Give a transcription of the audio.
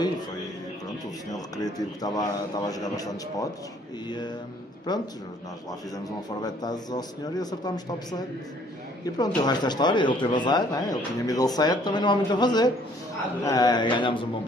Foi, pronto, o senhor recreativo que estava a jogar bastantes potes e pronto, nós lá fizemos uma four-bet ao senhor e acertámos top 7. E pronto, o resto da história, ele teve azar, né? Ele tinha middle set, também não há muito a fazer. Ganhámos um bom.